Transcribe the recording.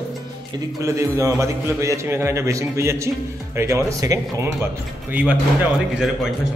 এদিকগুলো বাদিকগুলো পেয়ে যাচ্ছি, এখানে একটা বেসিন পেয়ে যাচ্ছি। আর এটা আমাদের second common bathroom. তো এই বাথরুমটা আমাদের গিজারের পয়েন্ট।